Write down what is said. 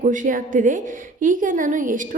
ಖುಷಿ ಆಗ್ತಿದೆ. ಈಗ ನಾನು ಎಷ್ಟು.